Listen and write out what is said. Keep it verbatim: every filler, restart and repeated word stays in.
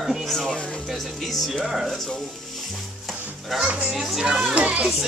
I know, guy said V C R, that's old. But our V C R.